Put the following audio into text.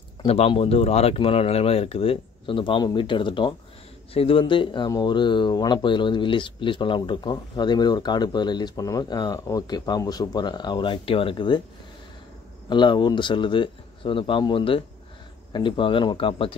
இந்த பாம்பு வந்து ஒரு ஆரோக்கியமான நிலைமையில இருக்குது. ஸோ இந்த பாம்பை மீட்டு எடுத்துட்டோம். ஸோ இது வந்து நம்ம ஒரு வனப்பகுதியில் வந்து ரிலீஸ் பண்ணலாம்னு இருக்கோம். ஸோ அதேமாதிரி ஒரு காடு பகுதியில் ரிலீஸ் பண்ணோம்னா ஓகே, பாம்பு சூப்பராக ஒரு ஆக்டிவாக இருக்குது, நல்லா ஊர்ந்து செல்லுது. ஸோ இந்த பாம்பு வந்து கண்டிப்பாக நம்ம காப்பாற்றி.